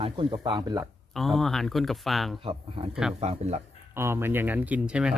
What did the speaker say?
หารข้นกับฟางเป็นหลัก อ๋ออาหารข้นกับฟาง ครับอาหารข้นกับฟางเป็นหลัก อ๋อเหมือนอย่างนั้นกินใช่ไหมครับ